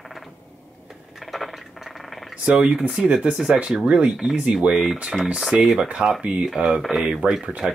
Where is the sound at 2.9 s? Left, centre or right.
Centre.